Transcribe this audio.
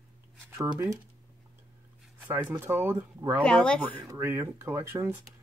Kirby, Seismitoad, Growlithe, Radiant Collections.